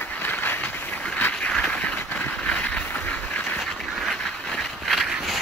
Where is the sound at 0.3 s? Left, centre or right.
Left.